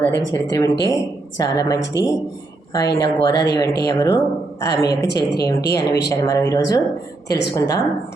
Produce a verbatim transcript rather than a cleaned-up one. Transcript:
గోదాదేవి చరిత్ర వింటే చాలా మంచిది. ఆయన గోదాదేవి అంటే ఎవరు, ఆమె యొక్క చరిత్ర ఏమిటి అనే విషయాన్ని మనం ఈరోజు తెలుసుకుందాం.